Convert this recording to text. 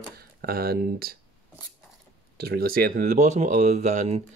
and doesn't really say anything at the bottom other than